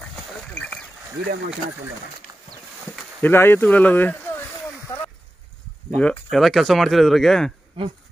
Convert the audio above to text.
Video ಮಾಡ್ಕೊಳಕ್ ಬಂದಾರ. ಇಲ್ಲ ಆಯಿತುಗಳೆಲ್ಲವೇ ಎಲ್ಲ ಕೆಲಸ ಮಾಡ್ತೀರಾ ಇದ್ರಾಗೆ?